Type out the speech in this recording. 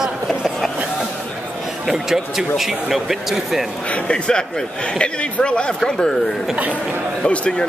No joke too cheap, no bit too thin. Exactly. Anything for a laugh, Kronberg. Hosting your